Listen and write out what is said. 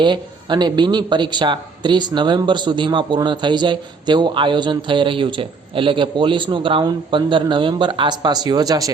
એ અને બીની પરીક્ષા 30 નવેમ્બર સુધીમાં પૂર્ણ થઈ જાય તેવું આયોજન થઈ રહ્યું છે. એટલે કે પોલીસનું ગ્રાઉન્ડ 15 નવેમ્બર આસપાસ યોજાશે.